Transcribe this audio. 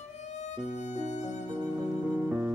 (no speech)